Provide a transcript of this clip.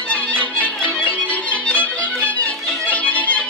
(no speech)